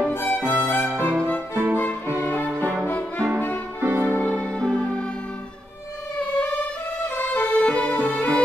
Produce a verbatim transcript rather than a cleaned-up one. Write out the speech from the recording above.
(no speech)